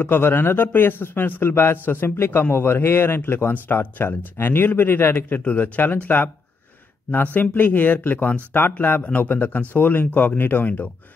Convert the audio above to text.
Cover another pre-assessment skill badge, so simply come over here and click on start challenge and you'll be redirected to the challenge lab. Now simply here click on start lab and open the console incognito window.